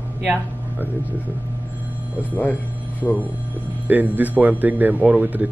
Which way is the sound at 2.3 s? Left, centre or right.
Centre.